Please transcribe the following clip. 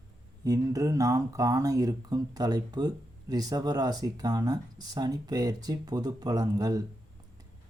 இன்று நாம் காண இருக்கும் தலைப்பு ரிஷபராசிக்கான சனிப்பெயர்ச்சி பொது பலன்கள்.